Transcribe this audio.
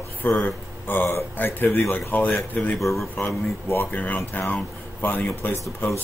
For activity, like a holiday activity, where we're probably walking around town, finding a place to post.